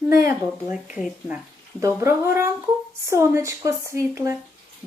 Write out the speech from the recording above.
Небо блакитне. Доброго ранку, сонечко світле.